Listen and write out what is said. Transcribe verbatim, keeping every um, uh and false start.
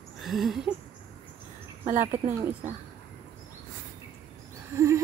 Malapit na yung isa.